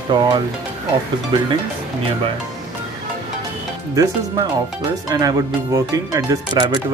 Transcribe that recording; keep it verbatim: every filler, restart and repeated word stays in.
Tall office buildings nearby. This is my office and I would be working at this private.